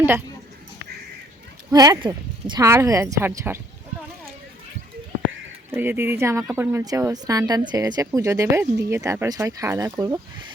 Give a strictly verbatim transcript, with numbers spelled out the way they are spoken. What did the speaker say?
হ্যাঁ তো ঝাড় হয়ে আছে, ঝাড় ঝাড়। তো ওই যে দিদি জামা কাপড় মেলছে, ও স্নান টান সেরেছে, পুজো দেবে, দিয়ে তারপরে সবাই খাওয়া দাওয়া করবো।